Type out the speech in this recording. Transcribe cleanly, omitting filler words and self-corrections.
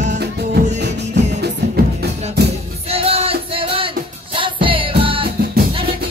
Blanco de Liniers en nuestra piel. Se van, se van, ya se van.